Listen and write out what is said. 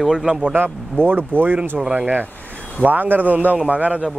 வோல்ட்லாம் போட்டால் போர்டு போயிருன்னு சொல்கிறாங்க. வாங்குறது வந்து அவங்க மகாராஜா.